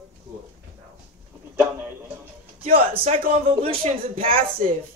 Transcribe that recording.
Cool. He's down there, I think. Yo, Cyclone Evolution's a passive.